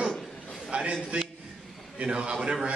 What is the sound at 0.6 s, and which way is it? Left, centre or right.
Speech, right.